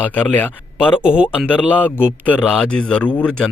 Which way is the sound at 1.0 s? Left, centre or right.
Right.